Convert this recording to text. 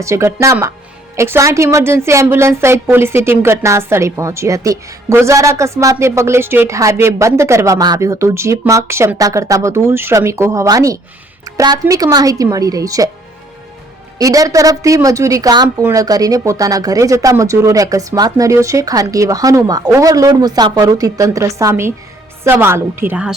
છે. ઘટનામાં 108 emergency ambulance સહિત પોલીસની ટીમ ઘટના સ્થળે પહોંચી હતી. ગોઝારા અકસ્માતને પગલે સ્ટેટ હાઈવે બંધ કરવામાં આવ્યો હતો. જીપમાં ક્ષમતા કરતા વધુ શ્રમિકો હોવાની પ્રાથમિક માહિતી મળી રહી છે. ઈડર તરફથી મજૂરી કામ પૂર્ણ કરીને પોતાના ઘરે જતા મજૂરોને અકસ્માત નડ્યો છે. ખાનગી વાહનોમાં ઓવરલોડ મુસાફરોથી તંત્ર સામે સવાલ ઉઠી રહ્યા.